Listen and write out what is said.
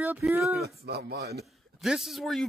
Up here? That's not mine. This is where you